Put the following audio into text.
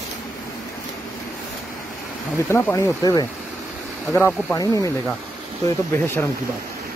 अब इतना पानी होते हुए अगर आपको पानी नहीं मिलेगा तो ये तो बेहद शर्म की बात।